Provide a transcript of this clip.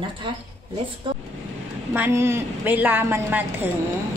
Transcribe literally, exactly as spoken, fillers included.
นะคะ Let's go. มันเวลามันมาถึง